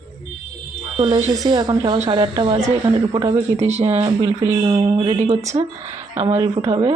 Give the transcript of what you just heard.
চলে এসেছি, এখন সকাল 8:30 বাজে। এখানে রিপোর্ট হবে, ক্ষিতীশ বিল ফিল রেডি করছে, আমার রিপোর্ট হবে।